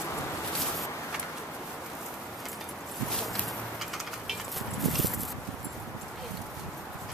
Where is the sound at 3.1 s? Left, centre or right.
Centre.